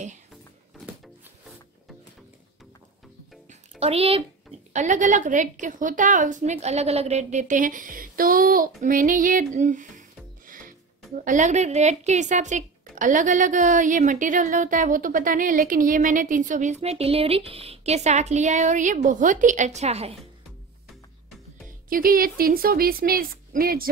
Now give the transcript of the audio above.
और ये अलग अलग रेट के होता है और उसमें अलग अलग रेट देते हैं। तो मैंने ये अलग अलग रेट के हिसाब से अलग अलग ये मटेरियल होता है वो तो पता नहीं, लेकिन ये मैंने 320 में डिलीवरी के साथ लिया है और ये बहुत ही अच्छा है क्योंकि ये 320 में इसमें।